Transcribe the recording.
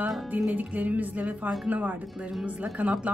Dinlediklerimizle ve farkına vardıklarımızla kanatlandık.